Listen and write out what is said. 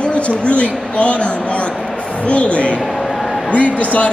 In order to really honor Mark fully, we've decided.